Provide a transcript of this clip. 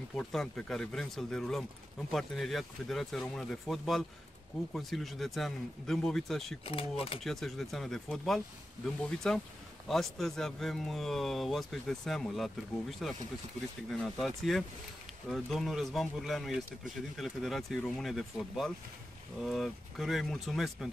Important pe care vrem să-l derulăm în parteneriat cu Federația Română de Fotbal, cu Consiliul Județean Dâmbovița și cu Asociația Județeană de Fotbal Dâmbovița. Astăzi avem oaspeți de seamă la Târgoviște, la Complexul Turistic de Natație. Domnul Răzvan Burleanu este președintele Federației Române de Fotbal, căruia îi mulțumesc pentru